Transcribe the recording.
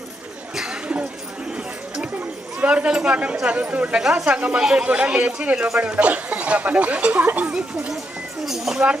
సువార్తల పాఠం చదువుతూ ఉండగా సంఘమంతా కూడా లేచి నిలబడి ఉండవలసిందిగా మనవి. సువార్త.